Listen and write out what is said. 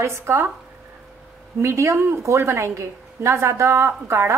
इसका मीडियम घोल बनाएंगे, ना ज़्यादा गाढ़ा।